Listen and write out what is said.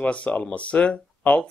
Sivas'ı alması, alt.